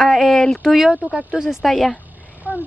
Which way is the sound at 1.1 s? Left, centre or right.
Centre.